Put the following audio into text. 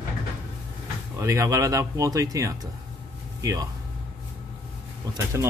Vou ligar agora, vai dar ponto 80. Aqui, ó. Ponto 79.